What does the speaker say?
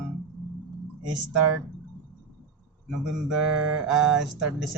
Start November, start December.